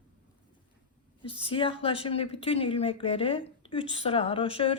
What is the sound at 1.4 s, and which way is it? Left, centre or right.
Speech, left.